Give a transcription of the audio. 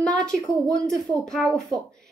Magical, wonderful, powerful.